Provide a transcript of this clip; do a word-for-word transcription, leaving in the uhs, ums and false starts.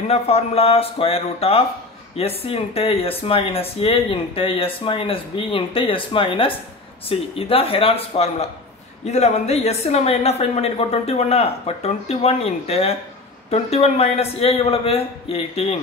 என்ன formula? Square root of S into S minus A into S minus B into S minus C. இதுதான் Heron's formula. இதில் வந்து S நம்ம என்ன fine பண்ணியிருக்கோம்? Twenty ஒன்னா. இப்போ twenty one into twenty one minus A எவ்வளவு? எயிட்டீன்.